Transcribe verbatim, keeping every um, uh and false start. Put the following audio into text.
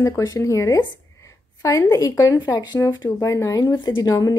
The question here is, find the equivalent fraction of two by nine with the denominator.